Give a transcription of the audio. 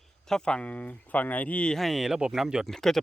ถ้าฝั่งไหนที่ให้ระบบน้ำหยดก็จะ